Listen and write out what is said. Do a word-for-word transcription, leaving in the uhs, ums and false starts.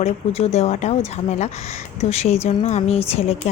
পুজো দেওয়াটাও ঝামেলা। তো সেই জন্য আমি ছেলেকে।